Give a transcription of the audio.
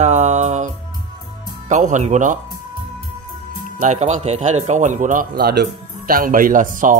Cấu hình của nó. Đây các bác có thể thấy được cấu hình của nó là được trang bị là sò.